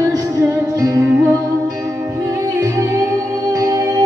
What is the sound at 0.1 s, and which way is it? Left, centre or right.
Music, right.